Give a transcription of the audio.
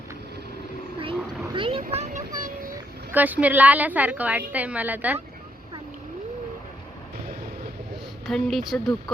काश्मीरला आल्यासारखं वाटतंय मला तर. थंडीचं धुकं.